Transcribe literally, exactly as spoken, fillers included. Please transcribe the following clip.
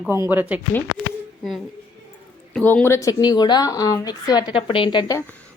గోంగూర చట్నీ. గోంగూర చట్నీ కూడా మిక్సీ పట్టేటప్పుడు ఏంటంటే.